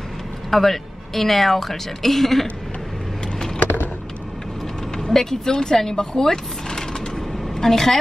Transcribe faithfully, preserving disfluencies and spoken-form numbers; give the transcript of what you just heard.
אבל הנה האוכל שלי. בקיצור, כשאני בחוץ, אני חייבת.